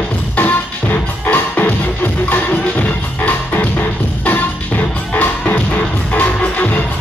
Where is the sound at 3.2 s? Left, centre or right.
Left.